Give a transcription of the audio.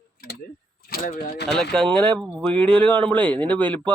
അല്ല, അങ്ങനെ വീഡിയോയിൽ കാണുമ്പോഴേ നിന്റെ വലിപ്പം.